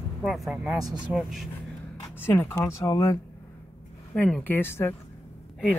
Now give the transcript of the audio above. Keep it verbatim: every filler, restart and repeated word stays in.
Right front master switch, center console lid, manual gear stick, heater.